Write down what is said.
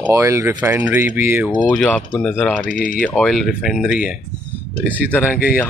Oil refinery भी है, वो जो आपको नज़र आ रही है ये ऑयल रिफाइनरी है। तो इसी तरह के यहाँ।